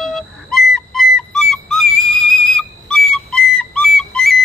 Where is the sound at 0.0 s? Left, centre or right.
Centre.